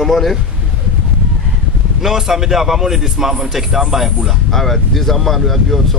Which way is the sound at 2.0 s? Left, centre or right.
Centre.